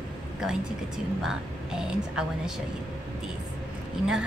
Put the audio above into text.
Going to Katoomba and I want to show you this. You know